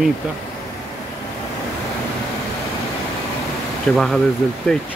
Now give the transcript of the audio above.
Que baja desde el techo.